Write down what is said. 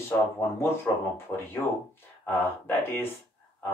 Solve one more problem for you, that is